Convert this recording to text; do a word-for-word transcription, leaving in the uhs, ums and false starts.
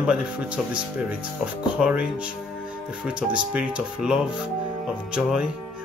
The fruits of the Spirit of courage, the fruit of the Spirit of love, of joy.